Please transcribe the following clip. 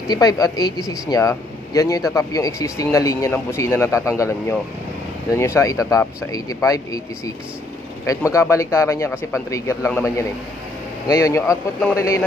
85 at 86 niya, yan yung itatap yung existing na linya ng busina na tatanggalan nyo. Yan yung sa itatap sa 85, 86. Kahit magkabaliktaran niya kasi pan-trigger lang naman yan eh. Ngayon, yung output ng relay na